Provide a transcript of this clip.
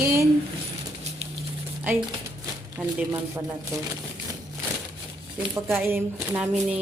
Ay, handiman pala to. Yung pagkain namin ni